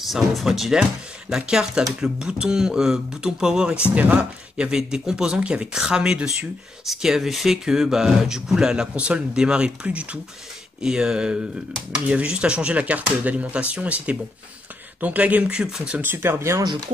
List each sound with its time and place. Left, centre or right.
0.0 s speech: centre
3.9 s speech: right
4.2 s speech: centre
16.0 s speech: right